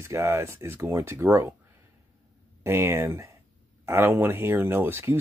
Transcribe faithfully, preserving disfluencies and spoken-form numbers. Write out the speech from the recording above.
Guys is going to grow. And I don't want to hear no excuses.